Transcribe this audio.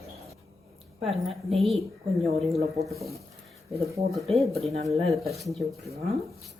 பாருங்கள், நெய் கொஞ்சம் ஒரு இவ்வளோ போட்டுக்கோங்க. இதை போட்டுட்டு இப்படி நல்லா இதை பிசைஞ்சு விட்டுடலாம்.